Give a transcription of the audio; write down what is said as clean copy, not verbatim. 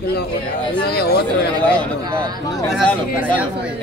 Uno de otro era Pensalo, pensalo.